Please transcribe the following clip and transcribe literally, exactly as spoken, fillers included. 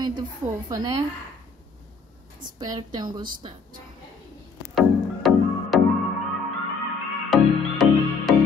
Muito fofa, né? Espero que tenham gostado.